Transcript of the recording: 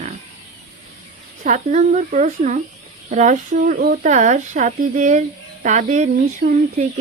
7 নম্বর প্রশ্ন, রাসূল ও তার সাথীদের তাদের মিশন থেকে।